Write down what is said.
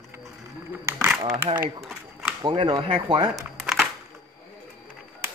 Hai, có nghĩa là hai khóa.